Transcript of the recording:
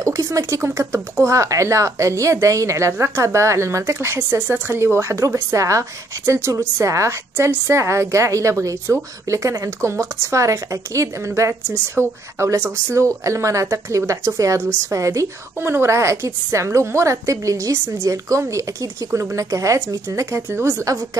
وكيف ما قلت لكم كتطبقوها على اليدين، على الرقبة، على المناطق الحساسة، تخليوها واحد ربع ساعة حتى لثلث ساعة حتى لساعة كاع الا بغيتو، الا كان عندكم وقت فارغ أكيد. من بعد تمسحوا او لا تغسلوا المناطق اللي وضعتوا فيها هذه الوصفة هذه، ومن وراها أكيد تستعملوا مرطب للجسم ديالكم اللي أكيد كيكونوا بنكهات مثل نكهة اللوز، الافوكادو.